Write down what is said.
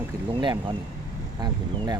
ขึ้นโรงแรมเขานี่ทางขึ้นโรงแรม